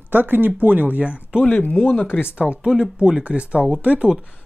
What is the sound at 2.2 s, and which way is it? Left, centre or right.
Speech, right.